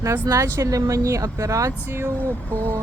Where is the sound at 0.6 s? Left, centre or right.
Right.